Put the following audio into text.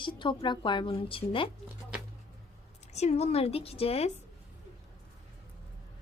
Toprak var bunun içinde. Şimdi bunları dikeceğiz.